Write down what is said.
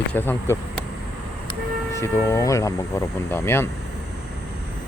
최상급 시동을 한번 걸어 본다면.